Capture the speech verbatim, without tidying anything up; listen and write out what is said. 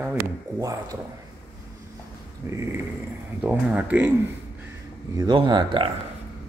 Caben cuatro. Y dos aquí y dos acá.